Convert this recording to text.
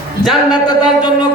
জান্নাতে তার জন্য।